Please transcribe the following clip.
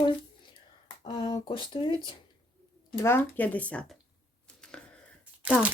Коштують 2,50. Так.